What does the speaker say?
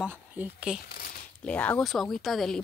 Y que le hago su agüita de limón.